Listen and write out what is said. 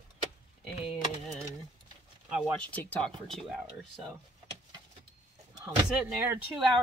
And I watched TikTok for 2 hours. So I'm sitting there 2 hours.